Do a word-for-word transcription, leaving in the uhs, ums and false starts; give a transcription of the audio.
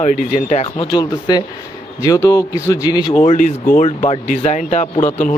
এই ডিজাইনটা এখনও চলতেছে। যেহেতু কিছু জিনিস old is gold, but ডিজাইনটা পুরাতন।